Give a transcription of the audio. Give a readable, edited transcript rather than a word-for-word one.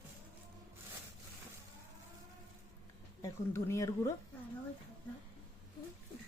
এখন ধনিয়ার গুঁড়ো।